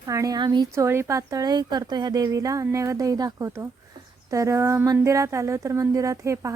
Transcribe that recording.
आणि आम्ही चोळी पातळही करतो ह्या देवीला आणि नैवेद्यही दाखवतो. तर मंदिरात आलो तर मंदिरात हे पहा.